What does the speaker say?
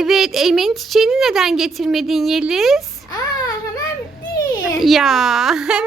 Evet, Eymen'in çiçeğini neden getirmedin Yeliz? Aa, hemen bitti. Ya.